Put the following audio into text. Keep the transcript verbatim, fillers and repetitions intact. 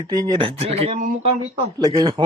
Tingin na Eh, lagay mo mukha dito. Lagay mo.